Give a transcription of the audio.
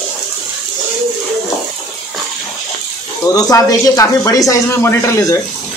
तो दोस्तों आप देखिए काफ़ी बड़ी साइज में मॉनिटर लिजर्ड।